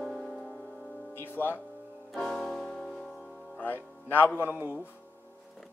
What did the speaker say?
E flat. All right, now we're going to move.